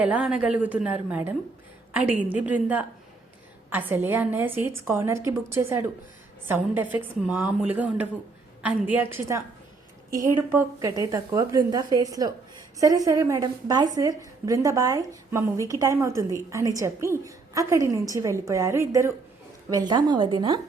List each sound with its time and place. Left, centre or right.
0.0 s a woman's voice: centre
6.9 s a woman's voice: centre